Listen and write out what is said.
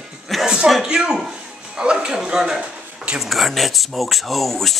Oh, fuck you! I like Kevin Garnett. Kevin Garnett smokes hoes.